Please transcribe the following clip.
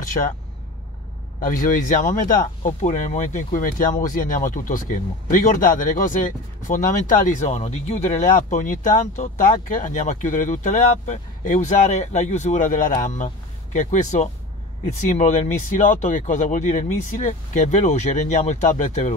La visualizziamo a metà, oppure nel momento in cui mettiamo così andiamo a tutto schermo. Ricordate, le cose fondamentali sono di chiudere le app ogni tanto, tac, andiamo a chiudere tutte le app e usare la chiusura della RAM, che è questo il simbolo del missilotto. Che cosa vuol dire il missile? Che è veloce, rendiamo il tablet veloce.